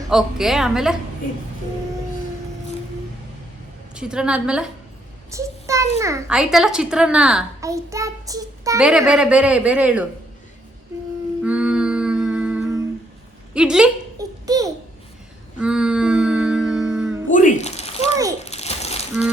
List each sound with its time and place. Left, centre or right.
0.1 s a woman's voice: centre
3.9 s a woman's voice: centre
5.3 s child singing: centre
6.0 s a woman's voice: centre
8.8 s a woman's voice: centre
11.4 s humming: centre
13.5 s a woman's voice: centre
14.2 s a sound: centre
15.6 s humming: centre
17.3 s a sound: left